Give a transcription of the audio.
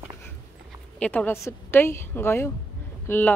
यताबाट सुट्टै गयो। ल।